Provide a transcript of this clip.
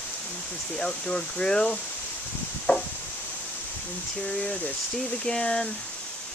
This is the outdoor grill. Interior, there's Steve again.